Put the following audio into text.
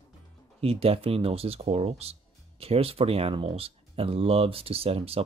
He definitely knows his corals, cares for the animals, and loves to set himself